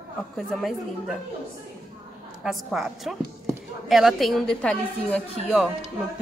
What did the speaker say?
Ó, coisa mais linda. As quatro. Ela tem um detalhezinho aqui, ó, no